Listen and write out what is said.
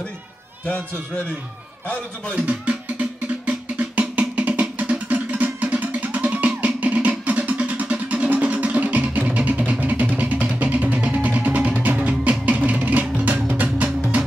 Ready? Dancers ready. Haere atu mai.